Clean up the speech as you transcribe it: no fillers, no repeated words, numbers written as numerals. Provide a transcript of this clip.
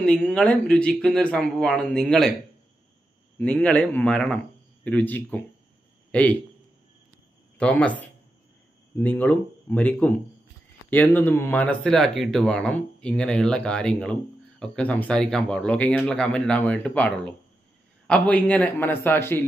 നിങ്ങളെ രുചിക്കുന്നൊരു സംഭവമാണ്. നിങ്ങളെ മരണം രുചിക്കും. ഏയ് തോമസ്, നിങ്ങളും മരിക്കും എന്നൊന്ന് മനസ്സിലാക്കിയിട്ട് വേണം ഇങ്ങനെയുള്ള കാര്യങ്ങളും ഒക്കെ സംസാരിക്കാൻ പാടുള്ളൂ. ഓക്കെ, ഇങ്ങനെയുള്ള കമൻറ്റ് ഇടാൻ വേണ്ടിയിട്ട് പാടുള്ളൂ. അപ്പോൾ ഇങ്ങനെ മനസ്സാക്ഷി.